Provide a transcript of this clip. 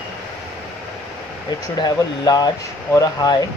It should have a large or a high